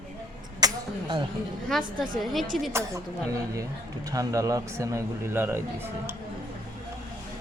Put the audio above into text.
হাসতেছে, হেঁচি দিতেছে তোমার। এই যে একটু ঠান্ডা লাগছে না, এগুলি লড়াই দিছে।